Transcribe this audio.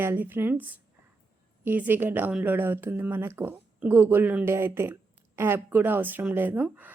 Friends, ఈజీగా download అవుతుంది మనకు గూగుల్ నుండి అయితే, యాప్ కూడా అవసరం లేదు.